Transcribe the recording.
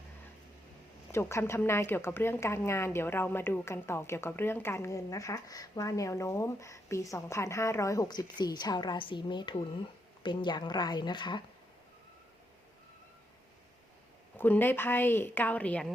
จบคำทำนายเกี่ยวกับเรื่องการงาน เดี๋ยวเรามาดูกันต่อเกี่ยวกับเรื่องการเงินนะคะ ว่าแนวโน้มปี 2564 ชาวราศีเมถุนเป็นอย่างไรนะคะ คุณได้ไพ่9เหรียญ